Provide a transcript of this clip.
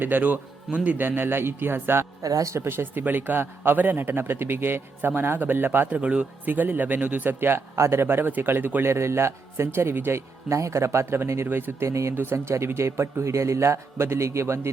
ಮಾಡಿದರು. ಮುಂದಿದ್ದನ್ನೆಲ್ಲ ಇತಿಹಾಸ. ರಾಷ್ಟ್ರ ಪ್ರಶಸ್ತಿ ಬಳಿಕ ಅವರ ನಟನಾ ಪ್ರತಿಭೆಗೆ ಸಮನಾಗಬಲ್ಲ ಪಾತ್ರಗಳು ಸಿಗಲಿಲ್ಲವೆನ್ನುವುದು ಸತ್ಯ. ಆದರೆ ಭರವಸೆ ಕಳೆದುಕೊಳ್ಳಲಿಲ್ಲ ಸಂಚಾರಿ ವಿಜಯ್. ನಾಯಕರ ಪಾತ್ರವನ್ನೇ ನಿರ್ವಹಿಸುತ್ತೇನೆ ಎಂದು ಸಂಚಾರಿ ವಿಜಯ್ ಪಟ್ಟು ಹಿಡಿಯಲಿಲ್ಲ. ಬದಲಿಗೆ.